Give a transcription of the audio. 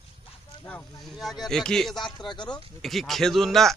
এ কি যাত্রা করো। এ কি খেজুর না?